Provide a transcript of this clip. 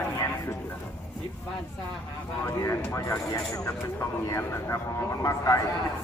แหงนขึ้นนะครับ 10 บ้านซาหา บ่แหงนบ่อยากแหงนก็จำเป็นต้องแหงนนะครับ เพราะว่ามันมาไกล